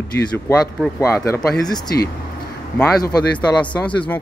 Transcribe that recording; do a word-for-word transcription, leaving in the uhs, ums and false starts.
Diesel quatro por quatro, era para resistir. Mas vou fazer a instalação, vocês vão